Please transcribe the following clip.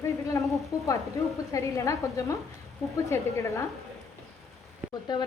இதில் நமக்கு உப்பு பார்த்துட்டு உப்பு சரியில்லைன்னா கொஞ்சமாக உப்பு சேர்த்துக்கிடலாம். கொத்தவரை.